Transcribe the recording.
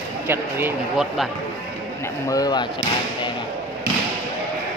ចិត្តរាជវត្តបាទអ្នកមើលបាទច្រើនតែបាទ។